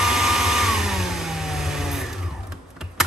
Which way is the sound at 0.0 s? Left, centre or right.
Centre.